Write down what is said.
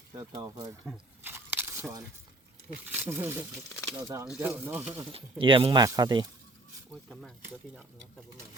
เจ้าตอบเพิ่นก่อน เราถามเจ้าเนาะ เอี้ยมึงมักเขาติ โอ้ย กะมักตัวพี่น้องเนาะ แต่บ่มัก